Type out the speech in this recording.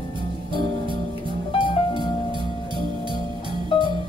(no speech)